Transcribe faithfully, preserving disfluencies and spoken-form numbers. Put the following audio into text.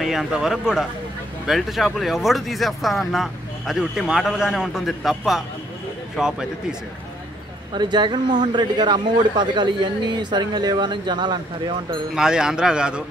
అయ్యేంత వరకు కూడా బెల్ట్ షాపులు ఎవడు తీసేస్తానన్నా అది ఉట్టి మాటలుగానే ఉంటుంది తప్ప షాప్ అయితే తీసేయరు. మరి జగన్మోహన్ రెడ్డి గారు అమ్మఒడి పథకాలు ఇవన్నీ సరిగ్గా లేవని జనాలు అంటున్నారు, ఏమంటారు? నాది ఆంధ్ర కాదు.